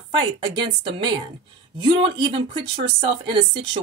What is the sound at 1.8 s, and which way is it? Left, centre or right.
A woman's voice, right.